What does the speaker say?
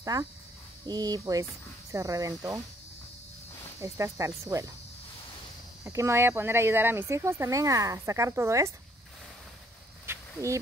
Está. Y pues se reventó. Está hasta el suelo. Aquí me voy a poner a ayudar a mis hijos también a sacar todo esto. Y